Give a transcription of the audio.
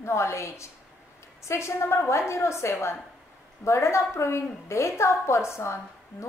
Knowledge. Section number 107. Burden of proving death of person. No.